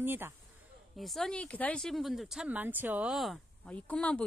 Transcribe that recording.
이 써니 기다리신 분들 참 많죠. 입구만.